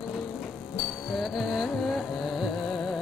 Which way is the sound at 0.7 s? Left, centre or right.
Centre.